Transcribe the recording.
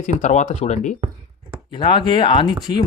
తర్వాత చూడండి, ఇలాగే ఆనిచ్చి.